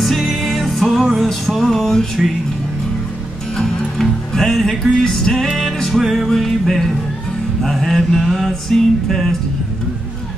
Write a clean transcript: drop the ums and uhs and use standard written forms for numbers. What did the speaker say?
See the forest for the tree. That hickory stand is where we met. I have not seen past it yet.